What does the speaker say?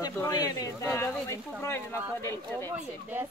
Brojeve, da, po brojevima podelite deci.